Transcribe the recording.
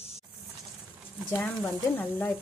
Jam வந்து நல்லா.